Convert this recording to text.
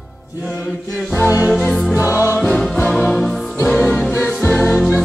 Wielkie rzeczy sprawił Pan, wielkie rzeczy.